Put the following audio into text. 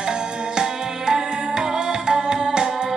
感じること。